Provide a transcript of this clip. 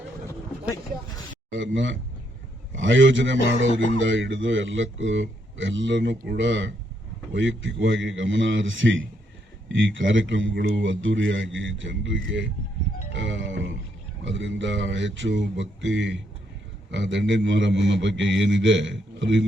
ಆಯೋಜನೆ ಮಾಡೋದ್ರಿಂದ ಹಿಡಿದು ಎಲ್ಲಕ್ಕೂ ಎಲ್ಲನೂ ಕೂಡ ವೈಯಕ್ತಿಕವಾಗಿ ಗಮನ ಹರಿಸಿ ಈ ಕಾರ್ಯಕ್ರಮಗಳು ಅದ್ಧೂರಿಯಾಗಿ ಜನರಿಗೆ ಅದರಿಂದ ಹೆಚ್ಚು ಭಕ್ತಿ ದಂಡಿನ ಮಾರಮ್ಮನ ಬಗ್ಗೆ ಏನಿದೆ ಅದು.